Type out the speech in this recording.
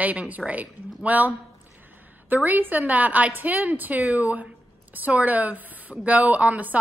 Savings rate? Well, the reason that I tend to sort of go on the